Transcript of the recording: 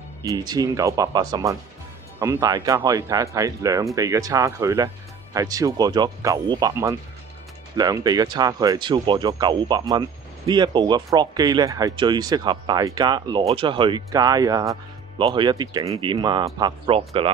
2980蚊。咁大家可以睇一睇兩地嘅差距呢，係超過咗九百蚊。兩地嘅差距係超過咗九百蚊。呢一部嘅 Vlog 機呢，係最適合大家攞出去街啊，攞去一啲景點啊拍 Vlog 噶啦。